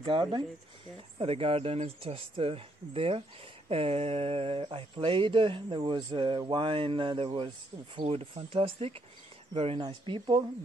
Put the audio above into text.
Garden. Yes. The garden is just there. I played, there was wine, there was food, fantastic, very nice people.